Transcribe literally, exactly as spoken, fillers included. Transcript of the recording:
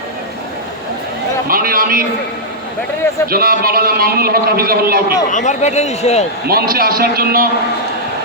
মাননীয় আমির জনাব মাওলানা মামুনুল হক হাফিজাহুল্লাহকে আমার ব্যাটারি শেষ। মঞ্চে আসার জন্য।